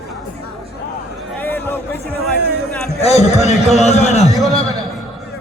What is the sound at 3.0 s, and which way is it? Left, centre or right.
Speech, left.